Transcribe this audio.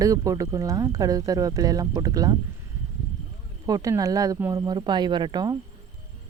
கடுகு போட்டுக்கலாம். கடுகு கருவேப்பிலை எல்லாம் போட்டுக்கலாம். போட்டு நல்லா அது மொறு மொறுப்பாகி வரட்டும்.